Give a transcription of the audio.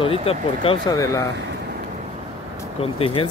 Ahorita por causa de la contingencia.